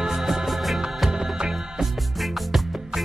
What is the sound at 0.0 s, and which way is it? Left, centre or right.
Music, centre.